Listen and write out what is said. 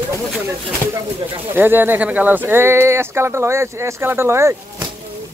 এই যে এখানে কালার, এই এস কালারটা লো, এই এস কালারটা লো, এই।